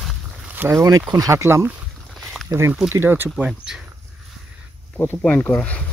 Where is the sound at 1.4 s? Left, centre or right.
Right.